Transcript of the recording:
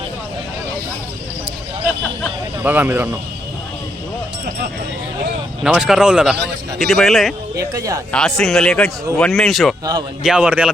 बघा मित्रांनो. नमस्कार राहुल दादा, किती बैल आहे? एकच. आज सिंगल एकच, one man show. घ्या वर त्याला.